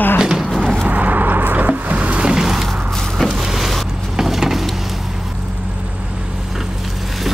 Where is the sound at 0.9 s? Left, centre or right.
Right.